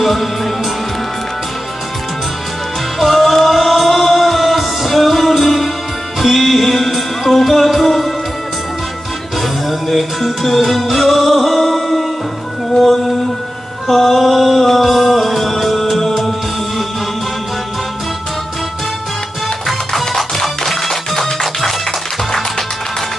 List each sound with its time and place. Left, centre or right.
0.0 s music: centre
3.0 s music: centre
9.4 s music: centre
12.7 s a sound: centre
13.8 s music: centre
19.6 s music: centre